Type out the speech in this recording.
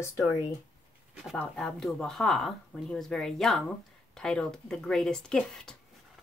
A story about Abdu'l-Baha when he was very young, titled The Greatest Gift.